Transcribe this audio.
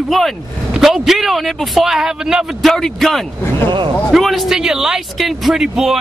One. Go get on it before I have another dirty gun. You understand? You're light-skinned pretty boy.